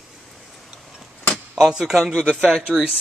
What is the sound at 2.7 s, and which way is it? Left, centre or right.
Speech, centre.